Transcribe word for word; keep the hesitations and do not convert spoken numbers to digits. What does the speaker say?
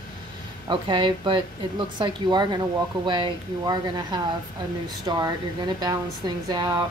Okay, but it looks like you are gonna walk away. You are gonna have a new start. You're gonna balance things out.